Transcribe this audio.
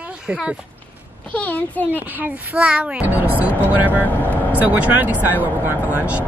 I have pants and it has flowers. Noodle soup. So we're trying to decide where we're going for lunch.